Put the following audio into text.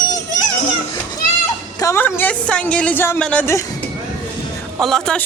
Tamam geç sen, geleceğim ben hadi. Allah'tan.